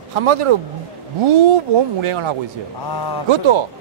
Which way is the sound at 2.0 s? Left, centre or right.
Right.